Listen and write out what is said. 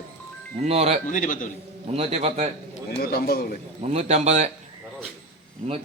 300. 310 വിളി. 310. 350 വിളി. 350. 300.